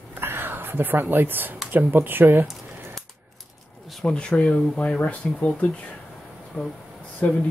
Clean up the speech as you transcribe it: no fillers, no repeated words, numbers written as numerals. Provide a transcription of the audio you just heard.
For the front lights, which I'm about to show you. Just wanted to show you my resting voltage. It's about 70.